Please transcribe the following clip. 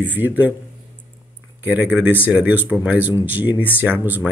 Vida. Quero agradecer a Deus por mais um dia, iniciarmos mais.